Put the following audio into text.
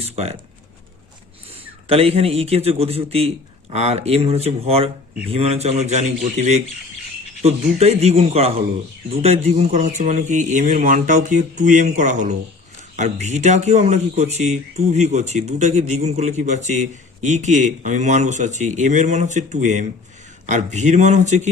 Square. তাহলে এখানে ই কে হচ্ছে গতিশক্তি আর এম হচ্ছে ভর, ভি মানে হচ্ছে আমরা জানি গতিবেগ। তো দুটাই দ্বিগুণ করা হলো, দুটাই দ্বিগুণ করা হচ্ছে মানে কি এম এর মানটাও কি 2m করা হলো, আর ভিটাকেও আমরা কি করছি 2v করছি। দুটাকে দ্বিগুণ করলে কি পাচ্ছি, ই কে আমি মান বসাচ্ছি, এম এর মান হচ্ছে 2m আর ভির মান হচ্ছে কি।